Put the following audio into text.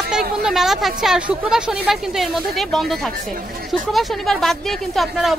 তারিখ পর্যন্ত মেলা থাকছে, আর শুক্রবার শনিবার কিন্তু এর মধ্যে দিয়ে বন্ধ থাকছে। শুক্রবার শনিবার বাদ দিয়ে কিন্তু আপনারা।